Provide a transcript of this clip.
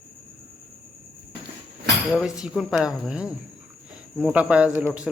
এভাবে চিকন পায়া হবে, হ্যাঁ, মোটা পায়া যে লটছে।